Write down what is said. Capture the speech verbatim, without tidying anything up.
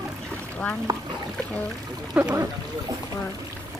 One, two, three, four.